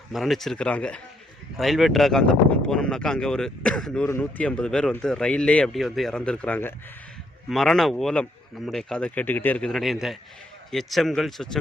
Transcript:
மரணிச்சிருக்கிறாங்க. Railway track அந்த பக்கம் போனோம்னாக்கா அங்கே ஒரு 100-150 பேர் வந்து ரயிலே அப்படியே வந்து இறந்துருக்குறாங்க. மரண ஓலம் நம்முடைய காதை கேட்டுக்கிட்டே இருக்குது. இதனுடைய இந்த எச்சங்கள் சொச்சம்.